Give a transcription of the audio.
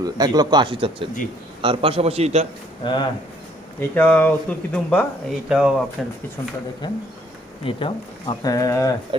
1,80,000 চাচ্ছেন। জি। আর পাশাপাশি এটা? হ্যাঁ, এটাও তুর্কি দুম্বা, এইটাও আপনার পিছনটা দেখেন, এটাও আপনার।